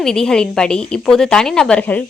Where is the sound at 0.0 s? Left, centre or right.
Centre.